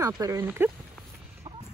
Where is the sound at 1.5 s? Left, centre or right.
Centre.